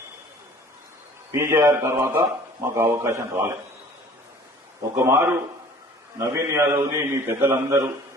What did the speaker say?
PJR తర్వాత మాకు అవకాశం రాలే. ఒక మారు నవీన్ యాదవ్ని మీ పెద్దలందరూ.